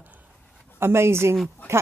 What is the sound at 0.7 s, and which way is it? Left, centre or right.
Speech, right.